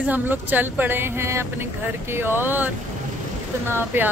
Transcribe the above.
हम लोग चल पड़े हैं अपने घर की ओर। इतना प्यार।